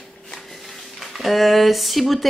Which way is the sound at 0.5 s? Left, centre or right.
Centre.